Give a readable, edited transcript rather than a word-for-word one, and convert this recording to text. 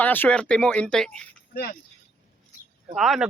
Napakaswerte mo, Inte. Ano yan? Ah,